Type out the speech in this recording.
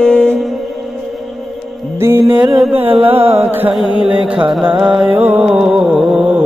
দিনের বেলা খাইলে খানায়।